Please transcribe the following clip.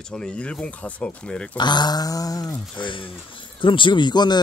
저는 일본 가서 구매를 했거든요. 아, 저희는 그럼 지금 이거는.